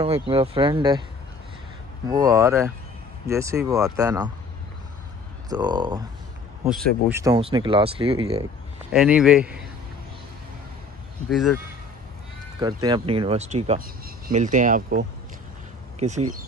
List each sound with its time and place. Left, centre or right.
0.0 s speech: centre
2.0 s speech: centre
5.5 s speech: centre
8.9 s a man's voice: centre
11.2 s a man's voice: centre
12.5 s speech: centre